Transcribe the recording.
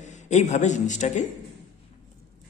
এইভাবে জিনিসটাকে।